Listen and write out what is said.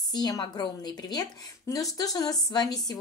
Всем огромный привет! Ну что ж у нас с вами сегодня?